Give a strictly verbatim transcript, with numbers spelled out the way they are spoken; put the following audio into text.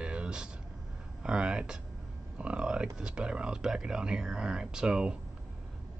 All right. Well, I like this better when I was back down here. All right, so.